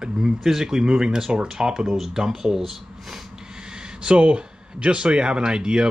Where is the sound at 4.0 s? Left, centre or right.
Right.